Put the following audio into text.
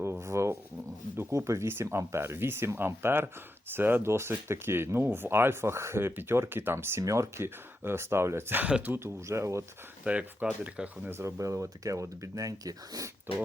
Докупи 8 ампер. 8 ампер — це досить такий. Ну, в альфах п'ятерки, там сімерки ставляться. Тут вже, от, так як в кадриках вони зробили отаке от бідненьке, то.